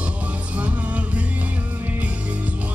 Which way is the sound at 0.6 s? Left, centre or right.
Right.